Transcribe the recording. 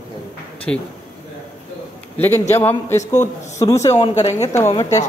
ठीक। लेकिन जब हम इसको शुरू से ऑन करेंगे तब हमें टेस्ट।